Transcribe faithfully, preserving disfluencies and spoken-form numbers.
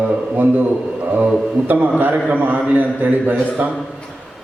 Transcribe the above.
ಒಂದು ಆ, ಉತ್ತಮ ಕಾರ್ಯಕ್ರಮ ಆಗಲಿ ಅಂತೇಳಿ ಬಯಸ್ತಾ.